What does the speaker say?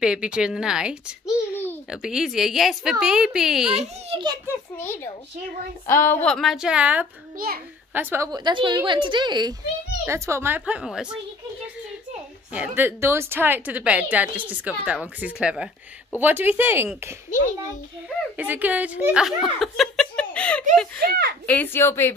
Baby during the night. It'll be easier. Yes, for baby. How did you get this needle? She wants. Oh, what, my jab? Yeah. That's what we went today. That's what my appointment was. Well, you can just do this. Yeah, those tie it to the bed. Dad just discovered that one because he's clever. But what do we think? Is it good? Is your baby